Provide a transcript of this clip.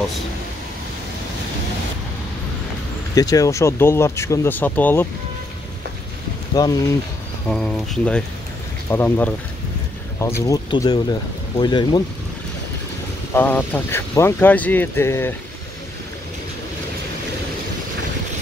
Кечээ ошо доллар түшкөндө сатып алып, ушундай адамдар азыр утту деп эле ойлоймун. Так, Банк Азияде.